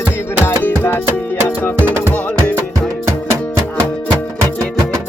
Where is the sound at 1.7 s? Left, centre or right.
Right.